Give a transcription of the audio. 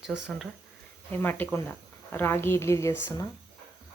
చూస్తుండ్రా, ఈ మట్టి కుండ రాగి ఇడ్లీలు చేస్తున్నా.